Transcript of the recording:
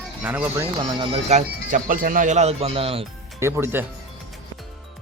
ನನಗೊಬ್ಬನಿಗೆ ಬಂದಂಗೆ ಅಂದ್ರೆ ಚಪ್ಪಲ್ ಸಣ್ಣ ಆಗಿಲ್ಲ, ಅದಕ್ಕೆ ಬಂದ ನನಗೆ. ಏ ಪುಡಿತೆ.